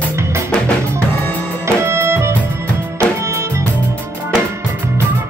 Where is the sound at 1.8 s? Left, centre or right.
Right.